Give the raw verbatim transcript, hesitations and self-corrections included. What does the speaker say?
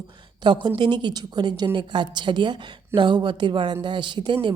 তখন তিনি কিছুক্ষণের জন্য কাজ ছাড়িয়া নহবতের বারান্দায় আসিতেন।